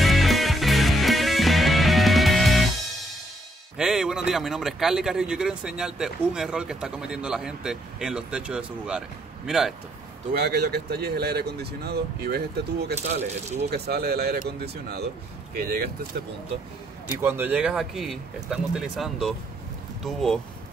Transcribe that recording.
Hey, buenos días, mi nombre es Carly Carrión. Yo quiero enseñarte un error que está cometiendo la gente en los techos de sus hogares. Mira esto. Tú ves aquello que está allí, es el aire acondicionado, y ves este tubo que sale, el tubo que sale del aire acondicionado, que llega hasta este punto. Y cuando llegas aquí, están utilizando tubos.